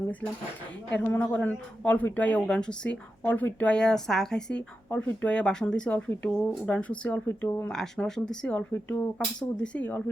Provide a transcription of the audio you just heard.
গেছিলাম। এরপর মনে করেন অল্প একটু আইয়া উড়ান শুচ্ছি, অল্প একটু আইয়া চা খাইছি, অল্প একটু আইয়া বাসন দিছি, অল্প একটু উড়ান শুচ্ছি, অল্প একটু আসন বাসন দিছি, অল্প একটু কাপড় চোপড় দিছি, অল্প।